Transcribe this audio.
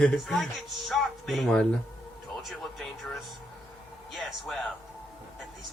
It's like it shocked me. Нормально. Told you it looked dangerous. Yes, well, at least.